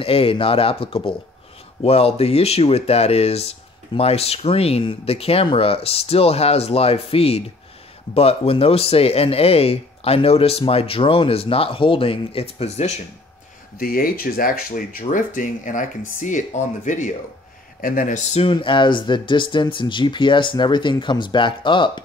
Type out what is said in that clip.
NA, not applicable. Well, the issue with that is my screen, the camera, still has live feed, but when those say NA, I notice my drone is not holding its position. The H is actually drifting and I can see it on the video. And then as soon as the distance and GPS and everything comes back up,